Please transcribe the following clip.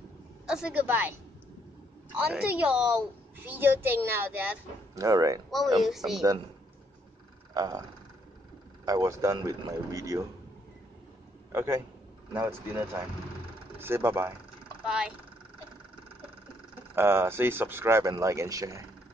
Also goodbye. On to your video thing now, Dad. All right. What were you saying? I'm done. I was done with my video. Okay, now it's dinner time. Say bye-bye. Bye. Say subscribe and like and share.